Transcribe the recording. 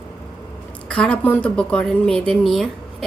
খারাপ মন্তব্য করেন মেয়েদের নিয়ে।